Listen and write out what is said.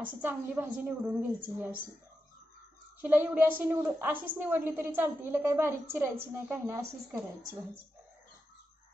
अशी चांगली भाजी निवडून घ्यायची ही अशी. हिला एवढी अशी अशीच निवडली तरी चालते, हिला काही बारीक चिरायची नाही, काही नाही, अशीच करायची भाजी.